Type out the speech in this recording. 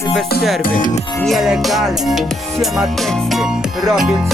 Bez przerwy, nielegale, siema teksty, robię.